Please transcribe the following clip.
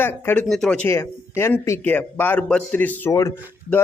ખેડૂત મિત્રો છે એનપીકે 12 32 16 10.